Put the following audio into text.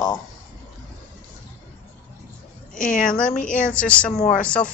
And let me answer some more. So